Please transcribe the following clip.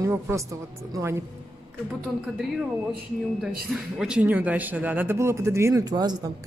У него просто вот, ну, они... Как будто он кадрировал очень неудачно. Очень неудачно, да. Надо было пододвинуть вазу там.